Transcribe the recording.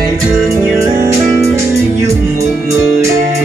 Thương nhớ nhung một người.